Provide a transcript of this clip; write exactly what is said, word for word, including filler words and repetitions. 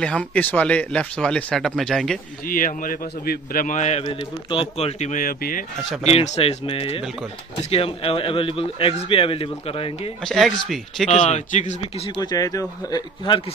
हम इस वाले लेफ्ट वाले सेटअप में जाएंगे। जी, ये हमारे पास अभी ब्रह्मा है available, top quality में अभी है। अच्छा, गेट साइज में है ये। बिल्कुल। इसके हम अवेलेबल एग्स भी अवेलेबल कराएंगे। अच्छा, एग्स भी, चिक्स भी। हाँ, चिक्स भी किसी को चाहिए तो हर किसी।